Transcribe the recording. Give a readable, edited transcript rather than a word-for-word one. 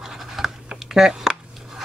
Okay.